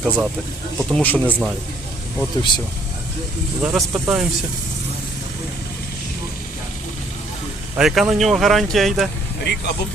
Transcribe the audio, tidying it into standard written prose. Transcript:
Казати, тому що не знаю. От і все. Зараз питаємося. А яка на нього гарантія йде? Рік або.